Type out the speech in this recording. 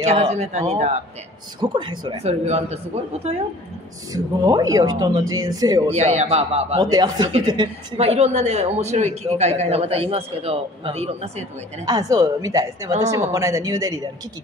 き始めたにだって。すごくないそれ。それ言わんとすごいことよ。すごいよ、人の人生をさ。いやいや、まあまあまあ。もてあそんで。まあいろんなね、面白い危機開会がまたいますけど、まだいろんな生徒がいてね。あ、そうみたいですね。私もこの間ニューデリーでキキ。